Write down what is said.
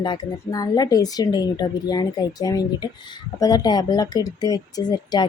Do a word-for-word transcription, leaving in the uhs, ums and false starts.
ഉണ്ടാക്കുന്നത്. നല്ല ടേസ്റ്റ് ഉണ്ടായിരുന്നു കേട്ടോ ബിരിയാണി കഴിക്കാൻ വേണ്ടിയിട്ട്. അപ്പോൾ അത് ആ ടേബിളിലൊക്കെ എടുത്ത് വെച്ച് സെറ്റാക്കി.